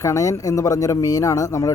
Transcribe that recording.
കണയൻ എന്ന് പറഞ്ഞൊരു മീനാണ് നമ്മൾ.